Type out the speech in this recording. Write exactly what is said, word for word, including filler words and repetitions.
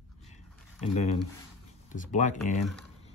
And then this black end.